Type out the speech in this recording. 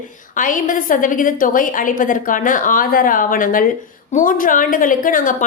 50% தொகை அளிப்பதற்கான ஆதார ஆவணங்கள், 3 ஆண்டுகளுக்கு நாங்கள்.